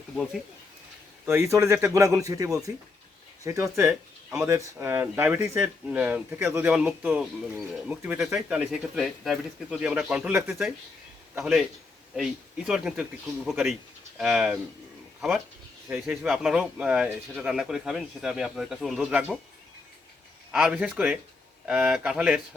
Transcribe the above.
একটু বলছি। তো ইঁচড়ের যে একটা গুণাগুণ সেটি বলছি, সেটি হচ্ছে আমাদের ডায়াবেটিসের থেকে যদি আমরা মুক্তি পেতে চাই, তাহলে সেক্ষেত্রে ডায়াবেটিসকে যদি আমরা কন্ট্রোল রাখতে চাই, তাহলে এই ইঁচড় কিন্তু একটি খুব উপকারী খাবার। সেই হিসেবে আপনারাও সেটা রান্না করে খাবেন, সেটা আমি আপনাদের কাছে অনুরোধ রাখবো। আর বিশেষ করে কাঁঠালের।